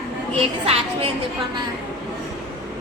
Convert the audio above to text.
ఏంటి సాక్ష్యం ఏం చెప్పన్నా?